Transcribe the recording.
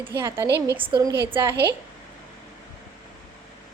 हे हाताने मिक्स करून घ्यायचं आहे.